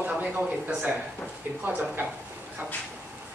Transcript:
ทำให้เขาเห็นกระแสเห็นข้อจำกัดนะครับ